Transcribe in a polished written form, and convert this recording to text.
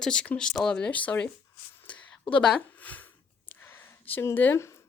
Çıkmış da olabilir. Sorry. Bu da ben. Şimdi.